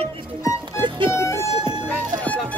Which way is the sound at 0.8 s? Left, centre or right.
Left.